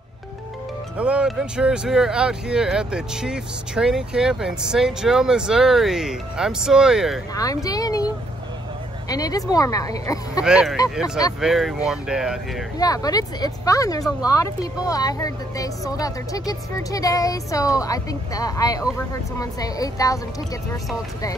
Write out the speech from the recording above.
Hello, adventurers. We are out here at the Chiefs training camp in St. Joe, Missouri. I'm Sawyer. And I'm Danny. And it is warm out here. Very. It's a very warm day out here. Yeah, but it's fun. There's a lot of people. I heard that they sold out their tickets for today. So I think that I overheard someone say 8,000 tickets were sold today.